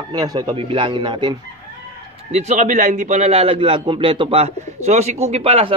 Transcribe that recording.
Niya. So ito bibilangin natin. Dito sa kabila, hindi pa nalalaglag, kompleto pa. So si Cookie pala sa